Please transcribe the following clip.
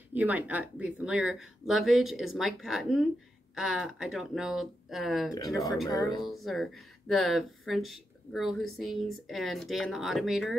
You might not be familiar. Lovage is Mike Patton. I don't know Jennifer Charles or the French girl who sings, and Dan the Automator.